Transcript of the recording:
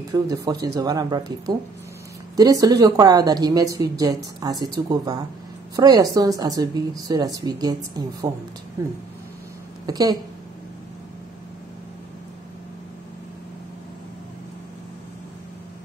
Improve the fortunes of Anambra people? Did Soludo cry out that he met huge debt as he took over? Throw your stones at Obi so that we get informed. Okay.